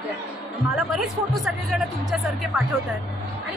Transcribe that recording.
मला बरेच फोटो सगळेजण तुमच्यासारखे पाठवत आहेत आणि.